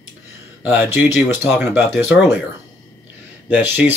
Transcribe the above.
Gigi was talking about this earlier, that she's